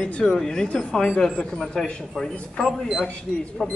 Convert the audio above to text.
You need to find the documentation for it. It's probably